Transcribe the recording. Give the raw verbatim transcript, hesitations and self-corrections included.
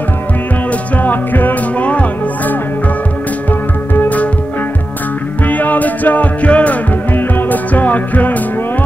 We are the darkened ones. We are the darkened, we are the darkened ones.